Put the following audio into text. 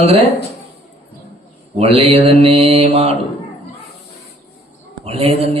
ಅಂದ್ರೆ ಒಳ್ಳೆಯದನ್ನೇ ಮಾಡು, ಒಳ್ಳೆಯದನ್ನೇ.